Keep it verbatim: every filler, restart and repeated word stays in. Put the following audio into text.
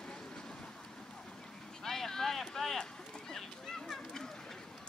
Feljebb, feljebb, feljebb! Gyerünk!